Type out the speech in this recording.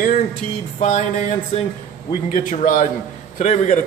Guaranteed financing, we can get you riding. Today we got a